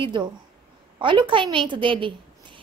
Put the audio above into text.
Olha o caimento dele.